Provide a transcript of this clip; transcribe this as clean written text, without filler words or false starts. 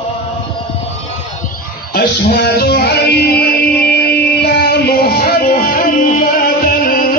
اشهد ان محمدا.